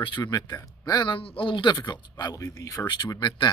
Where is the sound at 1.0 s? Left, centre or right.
Left.